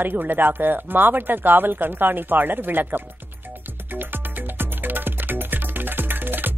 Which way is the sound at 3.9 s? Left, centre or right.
Right.